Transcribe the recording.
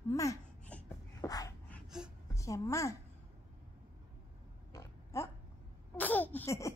Ma. Say ma. Oh.